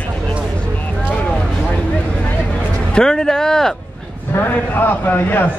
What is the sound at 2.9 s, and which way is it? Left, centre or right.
Speech, centre.